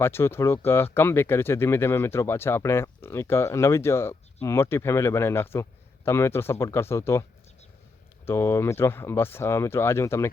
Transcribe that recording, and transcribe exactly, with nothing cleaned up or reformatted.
પાછું થોડુંક come back કર્યું છે. ધીમે ધીમે મિત્રો, પાછા આપણે એક નવી જ મોટી ફેમિલી બનાવી નાખશું, તમે મિત્રો સપોર્ટ કરશો તો. તો મિત્રો, બસ મિત્રો, આજે હું તમને.